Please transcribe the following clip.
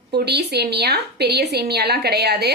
பொடி சேமியா, பெரிய சேமியாலாம் கிடையாது.